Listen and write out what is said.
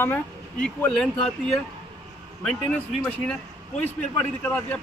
है, equal length आती है, maintenance free machine है, कोई स्पेयर पार्ट की दिक्कत आती है।